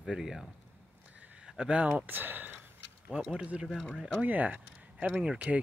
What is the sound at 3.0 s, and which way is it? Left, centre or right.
Speech, centre.